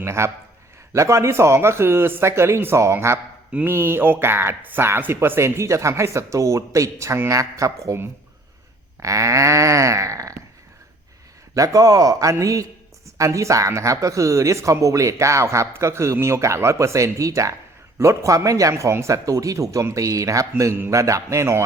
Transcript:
นะครับ แล้วก็อันที่ 2 ก็คือ Staggering 2 ครับ มีโอกาส 30%ที่จะทำให้ศัตรูติดชะงักครับผม แล้วก็อันที่ 3 นะครับ ก็คือ Discombobulate 9 ครับ ก็คือมีโอกาส 100%ที่จะลดความแม่นยำของศัตรูที่ถูกโจมตีนะครับ 1 ระดับแน่นอน